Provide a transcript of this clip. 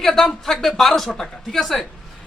দাম থাকবে 1200 টাকা, ঠিক আছে?